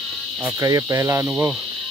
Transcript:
आपका ये पहला अनुभव।